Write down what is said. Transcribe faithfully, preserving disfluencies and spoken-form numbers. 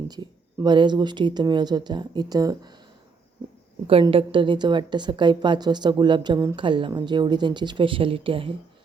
बऱ्याच गोष्टी इथं मिळत होत्या. इथं कंडक्टरनी तर वाटतं सकाळी पाच वाजता गुलाबजामुन खाल्ला, म्हणजे एवढी त्यांची स्पेशालिटी आहे.